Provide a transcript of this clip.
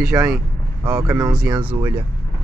Já, hein? Ó, o caminhãozinho azul ali, ó.